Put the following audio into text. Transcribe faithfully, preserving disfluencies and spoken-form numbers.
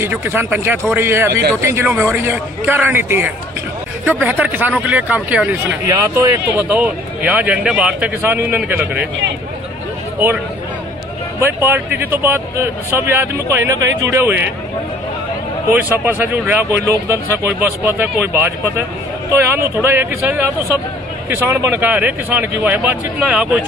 जो किसान पंचायत हो रही है अभी दो तीन जिलों में हो रही है, क्या रणनीति है जो बेहतर किसानों के लिए काम किया इसने? यहाँ तो एक तो बताओ, यहाँ झंडे भारतीय किसान यूनियन के लग रहे और भाई पार्टी की तो बात सभी आदमी कहीं ना कहीं जुड़े हुए हैं। कोई सपा से जुड़ रहा, कोई लोकदल से, कोई बसपा से, कोई भाजपा से, तो यहाँ थोड़ा एक ही, यहाँ तो सब किसान बनकर रहे, किसान की वह बातचीत ना यहाँ कोई।